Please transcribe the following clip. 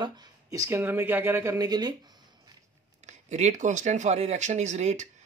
इसके अंदर हमें क्या कह रहा है करने के लिए, rate constant for a reaction is rate।